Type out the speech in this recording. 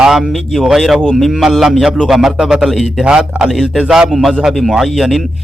আম্মি ওয়া গায়রাহু মিম্মান লাম ইয়াবলুগা মারতাবাতাল ইজতিহাদ আল ইলতিজামু মাযহাবি মুআয়্যানিন।